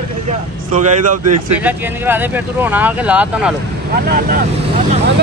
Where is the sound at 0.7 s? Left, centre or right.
Right.